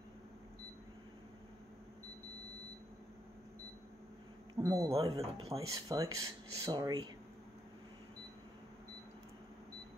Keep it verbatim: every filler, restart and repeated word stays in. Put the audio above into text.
I'm all over the place, folks. Sorry.